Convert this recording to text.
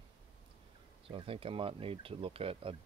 So I think I might need to look at a